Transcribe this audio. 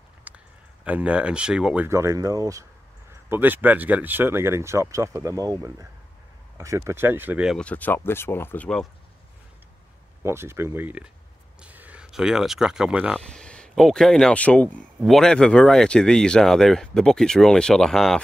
and see what we've got in those. But this bed's certainly getting topped off at the moment. I should potentially be able to top this one off as well once it's been weeded. So yeah, let's crack on with that. Okay, now, so whatever variety these are, the buckets are only sort of half.